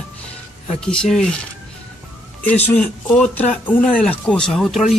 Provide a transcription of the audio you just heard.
Aquí se ve. Eso es una de las cosas, otro alivio.